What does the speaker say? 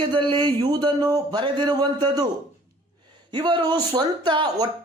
ಯೂದನು ಬರೆದಿರುವಂಥದ್ದು. ಇವರು ಸ್ವಂತ.